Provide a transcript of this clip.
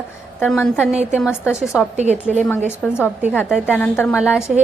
तर मंथनने इथे मस्त अशी सॉफ्टी घेतलेली, मंगेश पण सॉफ्टी खात आहे. त्यानंतर मला असे हे.